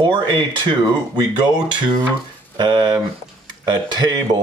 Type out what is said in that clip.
4A2, we go to a table.